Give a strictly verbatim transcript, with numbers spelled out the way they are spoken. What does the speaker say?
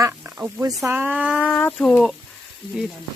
เอาบุญสาธุ